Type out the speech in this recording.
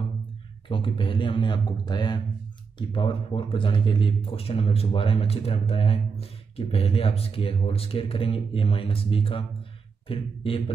क्योंकि पहले हमने आपको बताया है कि पावर 4 पर जाने के लिए क्वेश्चन नंबर 112 में अच्छी तरह बताया है कि पहले आप square whole square करेंगे ए माइनस बी का, फिर ए।